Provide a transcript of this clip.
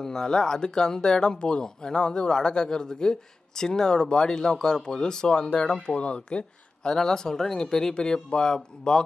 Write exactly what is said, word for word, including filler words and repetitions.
அதுக்கு அந்த இடம் போதும். ஏன்னா வந்து ஒரு அடை காக்கிறதுக்கு சின்ன அதோட பாடியெலாம் உட்கார போகுது. ஸோ அந்த இடம் போதும் அதுக்கு. அதனால தான் சொல்கிறேன், நீங்கள் பெரிய பெரிய பா பாக்ஸ்.